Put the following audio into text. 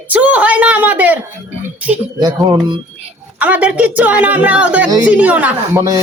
কিচ্ছু হয় না আমাদের। এখন আমাদের কিচ্ছু হয় না, আমরা ওদের চিনিও না। মানে।